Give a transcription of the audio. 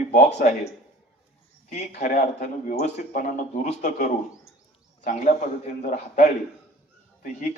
Box आहेत ती खऱ्या अर्थानं व्यवस्थितपणानं दुरुस्त करून चांगल्या पद्धतीने जर हाताळली तर ही.